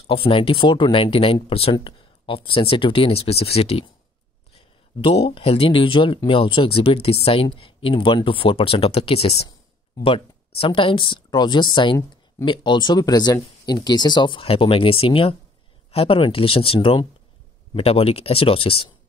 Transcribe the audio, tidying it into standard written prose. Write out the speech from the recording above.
Of 94 to 99% of sensitivity and specificity. Though healthy individual may also exhibit this sign in 1 to 4% of the cases. But sometimes Trousseau's sign may also be present in cases of hypomagnesemia, hyperventilation syndrome, metabolic acidosis.